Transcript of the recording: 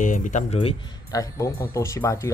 18,5. Đây, bốn con Toshiba chữ.